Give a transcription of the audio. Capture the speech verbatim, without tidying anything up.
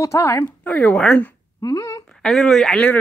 Time. No, you weren't. Mm-hmm. I literally, I literally.